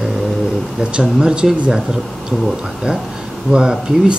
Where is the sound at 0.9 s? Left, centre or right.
Centre.